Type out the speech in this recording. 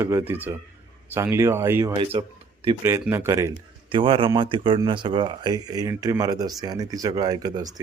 सगळं तिचं चांगली आई व्हायचा ती प्रयत्न करेल. तेव्हा रमा तिकडनं सगळं एंट्री मारत असते आणि ती सगळं ऐकत असते.